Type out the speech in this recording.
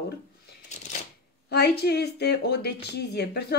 Aici este o decizie. Persoana